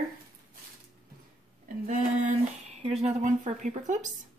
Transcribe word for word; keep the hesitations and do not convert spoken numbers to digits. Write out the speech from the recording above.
And then here's another one for paper clips.